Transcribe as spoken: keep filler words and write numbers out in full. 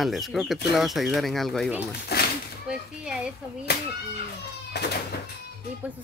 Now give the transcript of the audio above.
Creo que tú la vas a ayudar en algo ahí, mamá. Pues sí, a eso vine y, y pues.